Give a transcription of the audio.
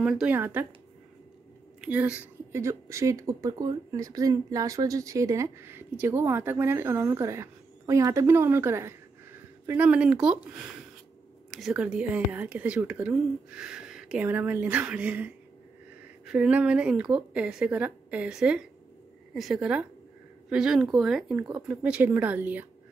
Normal तो यहाँ तक ये जो शेड ऊपर को सबसे लास्ट वाला जो शेड है ना नीचे को, वहाँ तक मैंने नॉर्मल कराया और यहाँ तक भी नॉर्मल कराया। फिर ना मैंने इनको ऐसे कर दिया है यार, कैसे शूट करूँ, कैमरा मैन लेना पड़ेगा। फिर ना मैंने इनको ऐसे करा, ऐसे ऐसे करा, फिर जो इनको है इनको अपने अपने छेद में डाल दिया।